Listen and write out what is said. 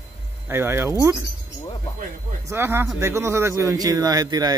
Ahí va, ahí va. Ajá, de cuando se descuida un chile no se tira.